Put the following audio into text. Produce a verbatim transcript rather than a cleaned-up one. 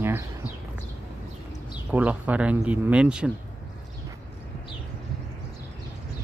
Ya. Kuloh Faranggi Mansion.